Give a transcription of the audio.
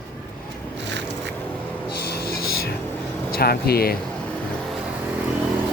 ช้างพีเอ